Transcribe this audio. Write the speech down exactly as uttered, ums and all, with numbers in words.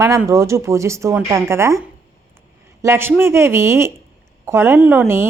మనం రోజు పూజిస్తూ ఉంటాం కదా. లక్ష్మీదేవి కొలంలోని.